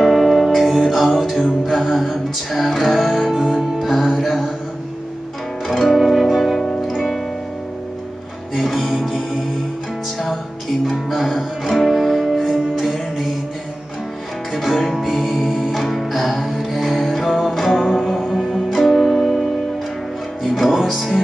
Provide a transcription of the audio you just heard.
그 어두운 밤 차가운 바람 내 이기적인 맘 흔들리는 그 불빛 아래로 네 모습.